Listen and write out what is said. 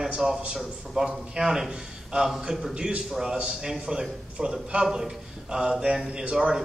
Officer for Buncombe County could produce for us and for the public than is already.